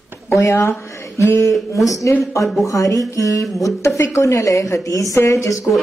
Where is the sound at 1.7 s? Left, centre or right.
Left.